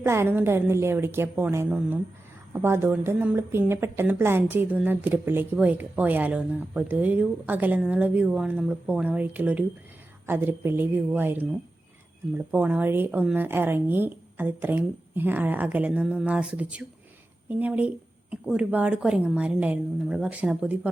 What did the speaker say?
പ്ലാനൊന്നും ഉണ്ടായിരുന്നില്ല എവിടേക്കാണ് പോണേന്നൊന്നും. അപ്പോൾ അതുകൊണ്ട് നമ്മൾ പിന്നെ പെട്ടെന്ന് പ്ലാൻ ചെയ്തു ഒന്ന് അതിരപ്പള്ളിക്ക് പോയാലോ എന്ന്. അപ്പോൾ ഇതൊരു അകലെ നിന്നുള്ള വ്യൂ ആണ്. നമ്മൾ പോണ വഴിക്കുള്ളൊരു അതിരപ്പള്ളി വ്യൂ ആയിരുന്നു. നമ്മൾ പോണ വഴി ഒന്ന് ഇറങ്ങി അത് ഇത്രയും അകലെ നിന്നൊന്ന് ആസ്വദിച്ചു. പിന്നെ അവിടെ ഒരുപാട് കുരങ്ങന്മാരുണ്ടായിരുന്നു. നമ്മൾ ഭക്ഷണപ്പൊതി.